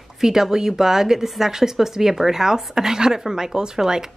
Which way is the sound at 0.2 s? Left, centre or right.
Centre.